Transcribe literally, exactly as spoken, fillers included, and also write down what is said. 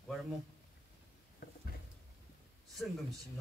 Warmo. Sengam.